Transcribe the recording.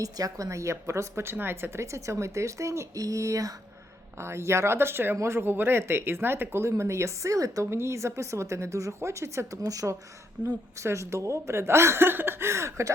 Як вона є. Розпочинається 37-й тиждень, і я рада, що я можу говорити. І знаєте, коли в мене є сили, то мені і записувати не дуже хочеться, тому що, ну, все ж добре, да? Хоча